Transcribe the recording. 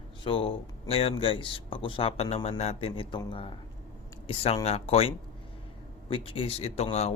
So, ngayon guys, pag-usapan naman natin itong isang coin, which is itong